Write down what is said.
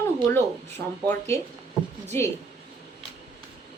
হলো সম্পর্কে যে।